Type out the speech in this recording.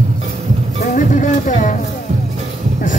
Umi tika ta.